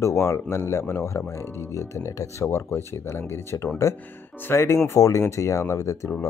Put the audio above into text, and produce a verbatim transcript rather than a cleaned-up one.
വാൾ നല്ല മനോഹരമായ രീതിയിൽ തന്നെ ടെക്സ്ചർ വർക്ക് ചെയ്ത് അലങ്കരിച്ചിട്ടുണ്ട്. സ്ലൈഡിങ്ങും ഫോൾഡിങ്ങും ചെയ്യാവുന്ന വിധത്തിലുള്ള.